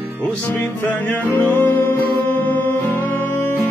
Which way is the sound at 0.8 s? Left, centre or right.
Left.